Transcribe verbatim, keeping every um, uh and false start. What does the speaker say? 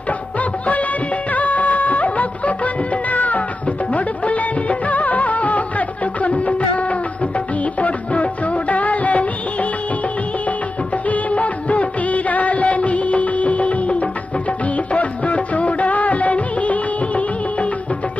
మొక్కులెన్నో మొక్కుకున్నా, ముడుపులెన్నో కట్టుకున్నా, ఈ పొద్దు చూడాలని, ఈ ముద్దు తీరాలని, ఈ పొద్దు చూడాలని.